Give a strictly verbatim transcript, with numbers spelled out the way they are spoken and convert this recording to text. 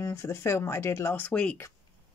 For the film I did last week.